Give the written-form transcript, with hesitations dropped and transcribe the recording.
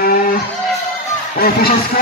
Official score.